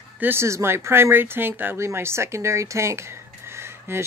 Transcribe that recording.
This is my primary tank. That'll be my secondary tank. And as